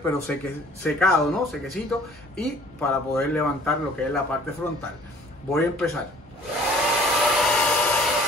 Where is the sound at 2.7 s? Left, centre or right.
Centre.